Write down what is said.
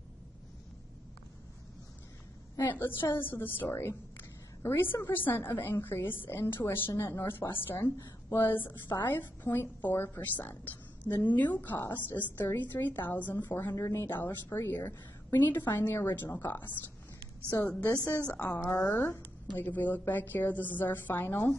All right, let's try this with a story. A recent percent of increase in tuition at Northwestern was 5.4%. The new cost is $33,408 per year. We need to find the original cost. So this is our, like if we look back here, this is our final.